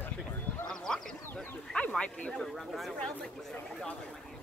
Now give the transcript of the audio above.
I'm walking. I might be able to run, but I don't want to do it with a dog in my hand.